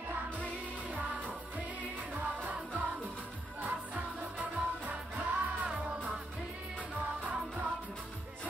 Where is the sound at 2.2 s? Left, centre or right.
Right.